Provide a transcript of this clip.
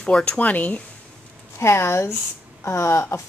420 has a